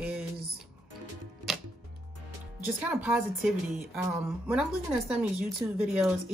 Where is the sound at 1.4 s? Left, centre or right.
Right.